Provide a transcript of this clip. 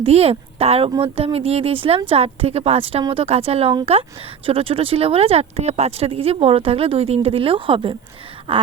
দিয়ে তার মধ্যে আমি দিয়ে দিয়েছিলাম 4 থেকে 5টা মতো কাঁচা লঙ্কা। ছোটো ছোটো ছিল বলে 4 থেকে 5টা দিয়েছি, বড় থাকলে 2-3টে দিলেও হবে। আর।